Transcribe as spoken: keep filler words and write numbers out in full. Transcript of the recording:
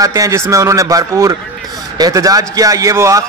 आते हैं जिसमें उन्होंने भरपूर एहतजाज किया। ये वो आखिरी।